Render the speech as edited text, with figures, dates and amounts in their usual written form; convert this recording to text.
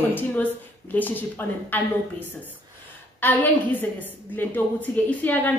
Continuous relationship on an annual basis. Ake ngize ke lento ukuthi ke ifika.